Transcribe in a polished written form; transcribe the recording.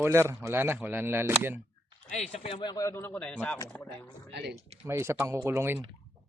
Cooler, wala na lalagyan. Ay, sa pinamuyan ko yung ko na yung sako ko na yung Alin? May isa pang kukulungin.